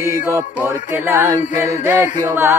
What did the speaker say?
Porque el ángel de Jehová.